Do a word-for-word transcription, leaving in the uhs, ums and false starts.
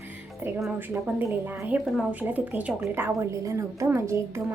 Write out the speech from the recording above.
तर इकडं मावशीला पण दिलेला आहे, पण मावशीला तितकं चॉकलेट आवडलेलं नव्हतं, म्हणजे एकदम.